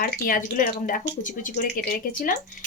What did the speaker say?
আর পেঁয়াজগুলো এরকম দেখো কুচি কুচি করে কেটে রেখেছিলাম।